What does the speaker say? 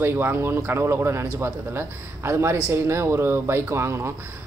Bike வாங்குவோன்னு கனவுல கூட நினச்சி பார்த்ததில்ல. அது மாதிரி சரின்னு ஒரு பைக் வாங்கினோம்.